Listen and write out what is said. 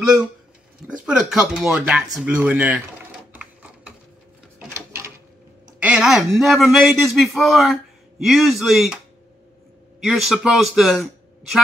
Blue. Let's put a couple more dots of blue in there. And I have never made this before. Usually, you're supposed to try.